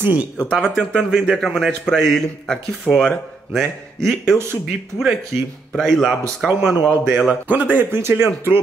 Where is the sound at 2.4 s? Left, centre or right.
Centre.